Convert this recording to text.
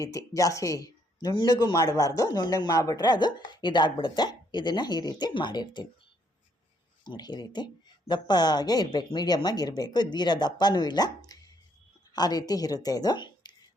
ರೀತಿ ಜಾಸ್ತಿ ನುಣ್ಣಗೂ ಮಾಡಬಾರ್ದು, ನುಣ್ಣಗೆ ಮಾಡಿಬಿಟ್ರೆ ಅದು ಇದಾಗ್ಬಿಡುತ್ತೆ. ಇದನ್ನು ಈ ರೀತಿ ಮಾಡಿರ್ತೀನಿ ನೋಡಿ. ಈ ರೀತಿ ದಪ್ಪಾಗೆ ಇರಬೇಕು, ಮೀಡಿಯಮ್ಮಾಗಿ ಇರಬೇಕು, ತೀರಾ ದಪ್ಪನೂ ಇಲ್ಲ, ಆ ರೀತಿ ಇರುತ್ತೆ ಇದು.